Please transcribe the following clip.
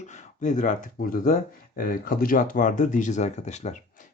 Bu nedir artık burada da kalıcı hat vardır diyeceğiz arkadaşlar.